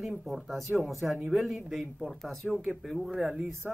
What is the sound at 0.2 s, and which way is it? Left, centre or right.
Speech, centre.